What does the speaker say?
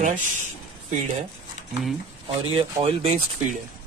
Fresh feed है और ये oil based feed है।